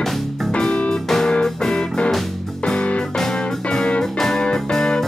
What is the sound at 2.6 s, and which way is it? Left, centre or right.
Music, left.